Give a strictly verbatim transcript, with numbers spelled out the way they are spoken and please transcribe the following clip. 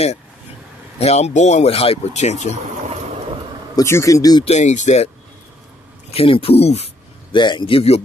Hey, I'm born with hypertension, but you can do things that can improve that and give you a